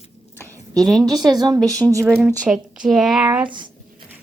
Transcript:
Birinci sezon 5. bölümü çekeceğiz.